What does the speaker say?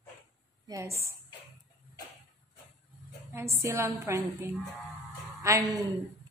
Yes. I'm still on printing. I'm